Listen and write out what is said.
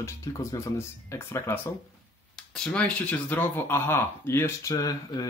Rzeczy tylko związane z Ekstraklasą. Trzymajcie się zdrowo. Aha, jeszcze.